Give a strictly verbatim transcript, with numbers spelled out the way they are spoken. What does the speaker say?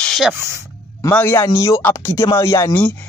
Chef Mariani yo ap kite Mariani.